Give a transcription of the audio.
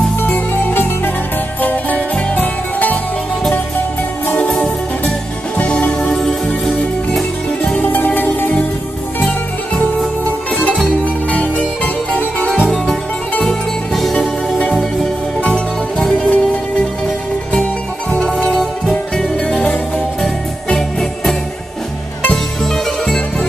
(no speech)